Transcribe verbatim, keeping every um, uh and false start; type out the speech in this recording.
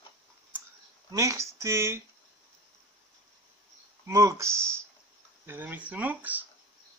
Mixti Mux. Es de Mixti Mux.